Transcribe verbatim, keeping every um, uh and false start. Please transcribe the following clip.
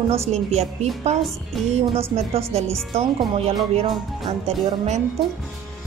Unos limpiapipas y unos metros de listón, como ya lo vieron anteriormente.